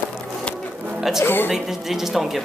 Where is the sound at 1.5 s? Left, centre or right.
Centre.